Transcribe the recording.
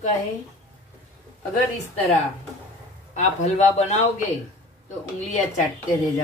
का है। अगर इस तरह आप हलवा बनाओगे तो उंगलियां चाटते रह जाओ।